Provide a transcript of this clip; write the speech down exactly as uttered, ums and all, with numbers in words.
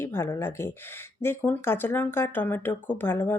ভালো লাগে। দেখুন, কাঁচা লঙ্কা টমেটো খুব ভালোভাবে।